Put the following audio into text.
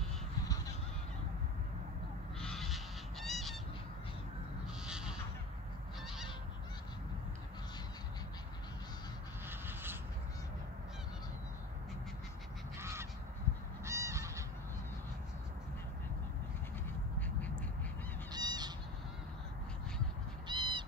(no speech)